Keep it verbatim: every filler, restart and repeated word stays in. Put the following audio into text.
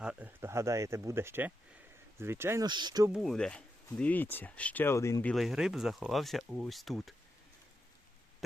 Гадаєте, буде ще? Звичайно, що буде. Дивіться, ще один білий гриб заховався ось тут.